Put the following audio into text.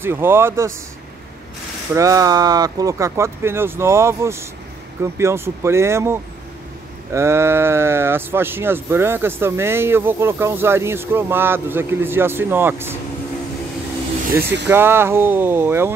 E rodas para colocar quatro pneus novos, Campeão Supremo, as faixinhas brancas também, e eu vou colocar uns arinhos cromados, aqueles de aço inox. Esse carro é um